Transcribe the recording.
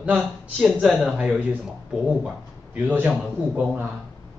那现在呢，还有一些什么博物馆，比如说像我们的故宫啊。